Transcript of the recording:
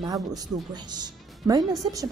معاه بأسلوب وحش ما يناسبش.